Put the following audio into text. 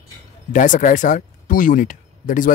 Disaccharides are 2 unit, that is why